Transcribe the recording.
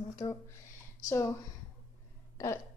My throat. So, got it.